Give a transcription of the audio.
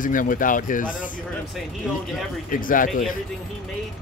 Them without his. I don't know if you heard him saying he owned everything. Exactly. Everything he made.